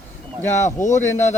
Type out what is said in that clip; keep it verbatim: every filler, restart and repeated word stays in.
جاں ہور ایہناں دا۔